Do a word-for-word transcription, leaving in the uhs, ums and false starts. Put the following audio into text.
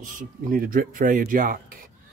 You need a drip tray, a jack.